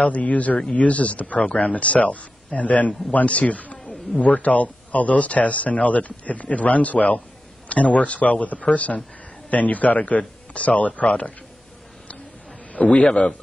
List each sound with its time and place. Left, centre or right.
0.0 s speech: left
12.7 s a man's voice: left